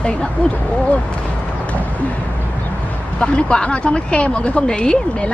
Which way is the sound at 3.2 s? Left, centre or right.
Left.